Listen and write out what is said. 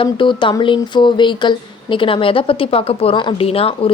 Welcome to Tamil Info Vehicle. இன்றைக்கி நம்ம எதை பற்றி பார்க்க போகிறோம் அப்படின்னா, ஒரு